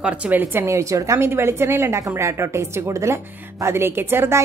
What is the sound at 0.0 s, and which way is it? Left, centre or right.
Speech, right.